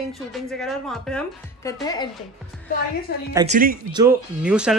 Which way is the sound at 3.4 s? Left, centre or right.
Right.